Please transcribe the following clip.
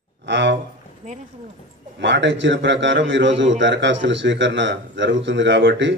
ఆ మాట ఇచ్చిన ప్రకారం ఈరోజు దరఖాస్తుల స్వీకరణ జరుగుతుంది కాబట్టి.